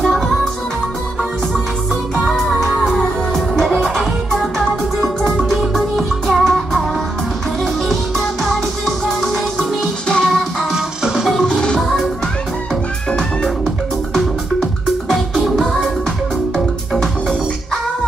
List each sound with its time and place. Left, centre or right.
2.2 s music: centre
2.8 s music: centre
7.9 s music: centre
9.6 s music: centre
10.7 s music: centre
11.4 s music: centre
14.1 s music: centre
16.5 s music: centre